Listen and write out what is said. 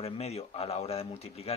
En medio a la hora de multiplicar.